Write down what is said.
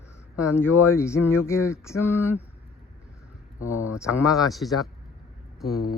한 6월 26일쯤 장마가 시작.